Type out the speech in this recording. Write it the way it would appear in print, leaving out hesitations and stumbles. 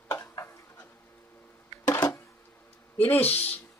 Finish!